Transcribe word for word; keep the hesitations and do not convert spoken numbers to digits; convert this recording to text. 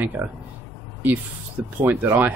Anchor if the point that I